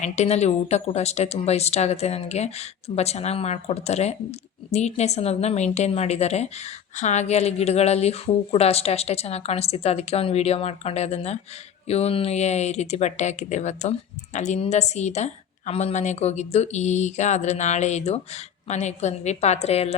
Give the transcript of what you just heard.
ಕ್ಯಾಂಟೀನಲ್ಲಿ ಊಟ ಕೂಡ ಅಷ್ಟೇ ತುಂಬ ಇಷ್ಟ ಆಗುತ್ತೆ ನನಗೆ. ತುಂಬ ಚೆನ್ನಾಗಿ ಮಾಡಿಕೊಡ್ತಾರೆ. ನೀಟ್ನೆಸ್ ಅನ್ನೋದನ್ನ ಮೇಂಟೈನ್ ಮಾಡಿದ್ದಾರೆ. ಹಾಗೆ ಅಲ್ಲಿ ಗಿಡಗಳಲ್ಲಿ ಹೂ ಕೂಡ ಅಷ್ಟೇ ಅಷ್ಟೇ ಚೆನ್ನಾಗಿ ಕಾಣಿಸ್ತಿತ್ತು. ಅದಕ್ಕೆ ಒಂದು ವೀಡಿಯೋ ಮಾಡ್ಕೊಂಡೆ ಅದನ್ನು. ಇವನಿಗೆ ಈ ರೀತಿ ಬಟ್ಟೆ ಹಾಕಿದ್ದೆ ಇವತ್ತು. ಅಲ್ಲಿಂದ ಸೀದಾ ಅಮ್ಮನ ಮನೆಗೆ ಹೋಗಿದ್ದು. ಈಗ ಆದರೆ ನಾಳೆ ಇದು ಮನೆಗೆ ಬಂದ್ವಿ. ಪಾತ್ರೆ ಎಲ್ಲ.